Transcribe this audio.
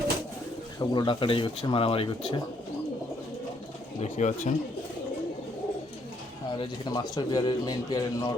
সবগুলো ডাকাডাকি হচ্ছে, মারামারি করছে, দেখতে পাচ্ছেন। আর এই যেখানে মাস্টার পেয়ারের মেইন পেয়ারের নর।